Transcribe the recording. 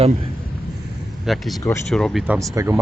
Jakiś gościu robi tam z tego.